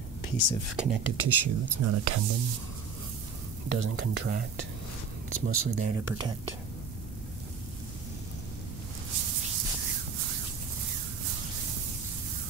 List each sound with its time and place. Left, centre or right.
0.7 s speech: right
3.6 s speech: right
9.1 s a sound: right